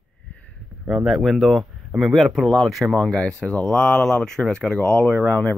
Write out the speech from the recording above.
Around that window. I mean, we got to put a lot of trim on, guys. There's a lot of trim that's got to go all the way around.